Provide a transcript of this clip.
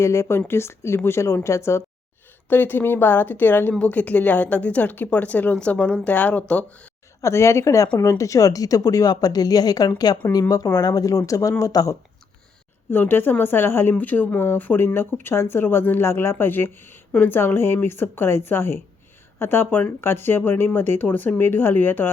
25 लिंबूच्या लोणच्याचं. तर इथे मी 12 ते 13 लिंबू घेतलेले आहेत. अगदी झटकीपटचे लोणचं बनवून तयार होतं. आता या ठिकाणी आपण लोणच्याची अर्धी इथं पुडी वापरलेली आहे, कारण की आपण निम्म प्रमाणामध्ये लोणचं बनवत आहोत. लोणच्याचा मसाला हा लिंबूच्या फोडींना खूप छान सर्व बाजून लागला पाहिजे, म्हणून चांगलं हे मिक्सअप करायचं आहे. आता आपण काचेच्या बरणीमध्ये थोडंसं मीठ घालूया.